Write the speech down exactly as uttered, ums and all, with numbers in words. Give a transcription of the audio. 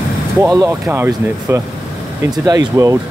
What a lot of car, isn't it, for in today's world.